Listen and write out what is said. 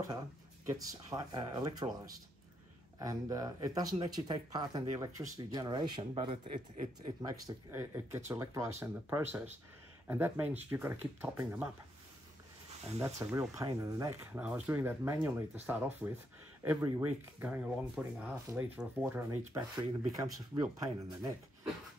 Gets electrolyzed, and it doesn't actually take part in the electricity generation, but it gets electrolyzed in the process, and that means you've got to keep topping them up, and that's a real pain in the neck. Now, I was doing that manually to start off with, every week going along putting a half a litre of water on each battery, and it becomes a real pain in the neck.